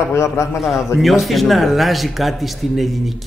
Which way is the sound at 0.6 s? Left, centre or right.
Centre.